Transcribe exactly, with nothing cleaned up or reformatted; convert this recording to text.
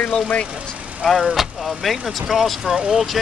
Low maintenance. Our uh, maintenance costs for our oil change.